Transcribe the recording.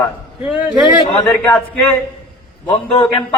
আমাদেরকে আজকে বন্ধ ক্যাম্পাস।